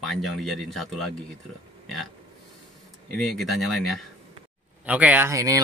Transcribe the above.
Panjang dijadiin satu lagi gitu loh ya. Ini kita nyalain ya. Oke ya, ini.